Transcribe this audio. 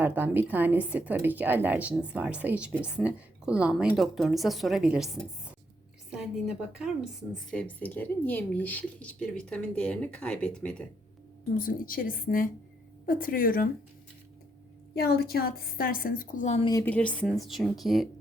Bir tanesi tabii ki alerjiniz varsa hiçbirisini kullanmayın, doktorunuza sorabilirsiniz. Güzelliğine bakar mısınız sebzelerin? Yemyeşil, hiçbir vitamin değerini kaybetmedi. Sosumuzun içerisine batırıyorum. Yağlı kağıt isterseniz kullanmayabilirsiniz çünkü.